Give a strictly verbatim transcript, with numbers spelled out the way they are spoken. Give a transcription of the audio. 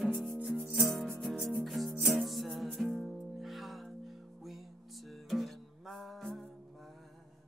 'Cause it's a hot winter in my mind.